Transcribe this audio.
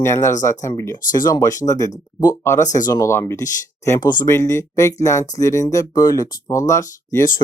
Dinleyenler zaten biliyor. Sezon başında dedim. Bu ara sezon olan bir iş. Temposu belli. Beklentilerini de böyle tutmalılar diye.